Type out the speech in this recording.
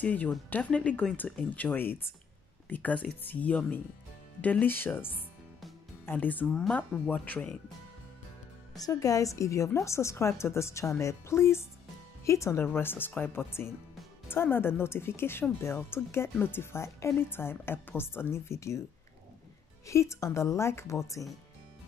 You're definitely going to enjoy it because it's yummy, delicious, and it's mouth-watering. So guys, if you have not subscribed to this channel, please hit on the red subscribe button, turn on the notification bell to get notified anytime I post a new video. Hit on the like button.